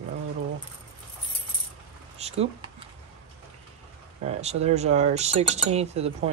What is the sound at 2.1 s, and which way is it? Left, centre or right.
Speech, centre.